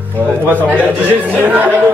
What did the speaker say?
On va s'arranger. Digestif.